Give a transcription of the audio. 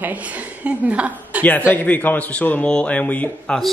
No. Yeah, thank you for your comments. We saw them all and we are